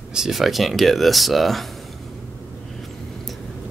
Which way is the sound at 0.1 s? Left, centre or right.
Centre.